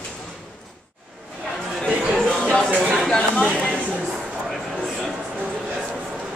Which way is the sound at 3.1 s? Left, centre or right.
Left.